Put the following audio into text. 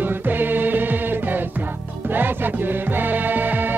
ትከሻ ተሸክመ።